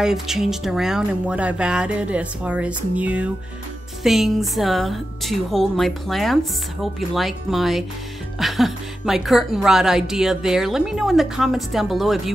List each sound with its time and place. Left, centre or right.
0.0 s speech: centre